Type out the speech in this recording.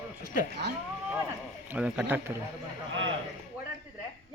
ಅಷ್ಟೇ. ಅದನ್ನು ಕಟ್ಟಾಕ್ತಾರೆ. ಓಡಾಡ್ತಿದ್ರೆ.